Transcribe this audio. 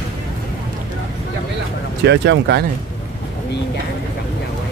Chị ơi cho em một cái này.